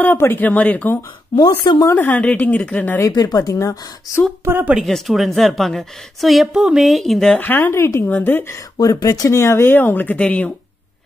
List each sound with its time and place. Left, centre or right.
0.2 s speech: left
1.3 s a woman's voice: left
2.0 s speech: left
3.1 s speech: left
3.5 s speech: left
4.5 s speech: right
4.8 s a woman's voice: centre
7.3 s speech: left
8.7 s speech: left; by 10.5 s centre